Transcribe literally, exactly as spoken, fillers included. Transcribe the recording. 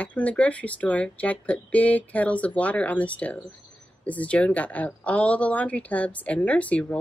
Back from the grocery store, Jack put big kettles of water on the stove. Missus Jones got out all the laundry tubs, and Nursey rolled.